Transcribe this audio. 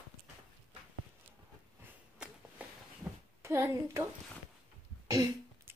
Prendo.